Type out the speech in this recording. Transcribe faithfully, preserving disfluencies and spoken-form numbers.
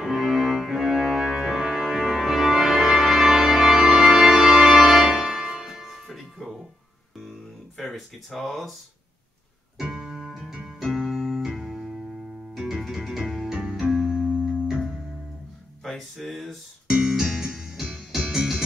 Pretty cool. Um, various guitars. Basses.